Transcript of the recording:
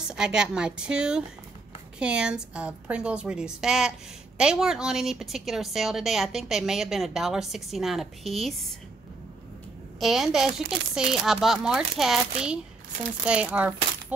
I got my 2 cans of Pringles Reduced Fat. They weren't on any particular sale today. I think they may have been $1.69 a piece. And as you can see, I bought more taffy since they are